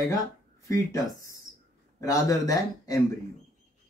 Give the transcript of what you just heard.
Fetus rather than embryo.